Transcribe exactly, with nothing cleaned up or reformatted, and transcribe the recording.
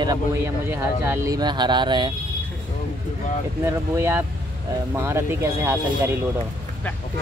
रब्बू भैया मुझे हर चाली में हरा रहे हैं। इतने रब्बू भैया आप महारथी कैसे हासिल करी लूडो?